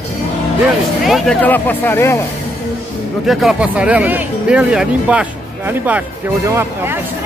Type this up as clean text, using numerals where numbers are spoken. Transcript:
Bem ali, onde tem aquela passarela. Não tem aquela passarela? Bem ali, ali embaixo, porque hoje é uma.